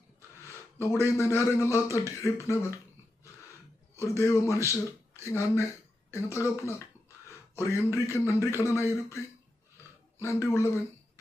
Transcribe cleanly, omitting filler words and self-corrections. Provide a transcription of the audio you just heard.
இந்த உடைந்த நேரங்கள்லாம் தட்டி எழுப்பினவர் ஒரு தெய்வ மனுஷர், எங்கள் அண்ணன், எங்கள் தகப்பனார். ஒரு என்றைக்கு நன்றி கடனாக இருப்பேன். நன்றி உள்ளவன்.